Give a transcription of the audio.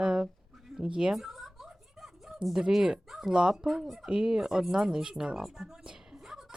Є дві лапи і одна нижня лапа.